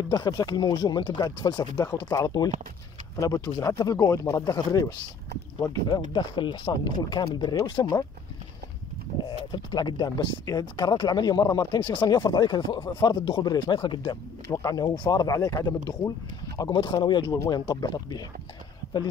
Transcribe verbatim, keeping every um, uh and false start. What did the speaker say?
تدخل بشكل موزون، ما انت قاعد تفلسف تدخل وتطلع على طول، فلا بد توزن. حتى في الجود مرات تدخل في الريوس، توقفه وتدخل الحصان دخول كامل بالريوس، ثم آه، تطلع قدام. بس إذا كررت العملية مرة مرتين يصير الحصان يفرض عليك فرض الدخول بالريوس، ما يدخل قدام. أتوقع انه هو فارض عليك عدم الدخول، أقوم ادخل أنا وياه جوا المويه نطبع تطبيع. فاللي.